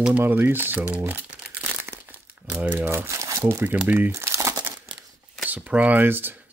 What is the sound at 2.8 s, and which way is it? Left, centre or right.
Speech, right.